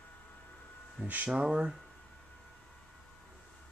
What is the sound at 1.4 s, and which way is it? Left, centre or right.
Speech, centre.